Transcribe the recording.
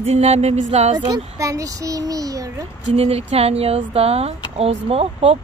Dinlenmemiz lazım. Bakın ben de şeyimi yiyorum. Dinlenirken Yağız da Ozmo hop.